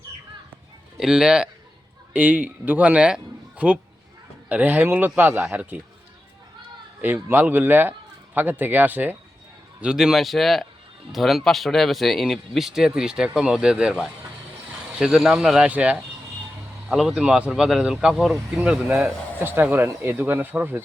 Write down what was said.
এলে এই দোকানে খুব রেহাই মূল্য পাওয়া যায় আর কি। এই মালগুলা ফাঁকের থেকে আসে, যদি মানুষে ধরেন 500 টাকা বেছে, ইনি 20 টাকা 30 টাকা কমেও দিয়ে দেওয়ার পায়। সেজন্য আপনারা এসে আলোপতি মহাসর বাজারে যদি কাপড় কিনবার জন্য চেষ্টা করেন, এই দোকানে সরাসরি।